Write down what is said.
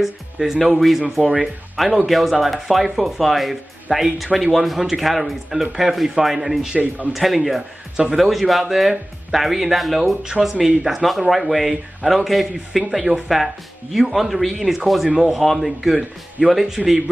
There's no reason for it. I know girls that are like 5'5" that eat 2100 calories and look perfectly fine and in shape, I'm telling you. So for those of you out there that are eating that low, trust me, that's not the right way. I don't care if you think that you're fat, you under eating is causing more harm than good. You are literally